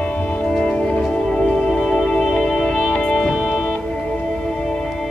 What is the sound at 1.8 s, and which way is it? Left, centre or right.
Music, centre.